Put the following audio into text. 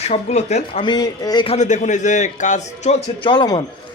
সবগুলো তেল আমি এখানে দেখুন, এই যে কাজ চলছে, চলমান।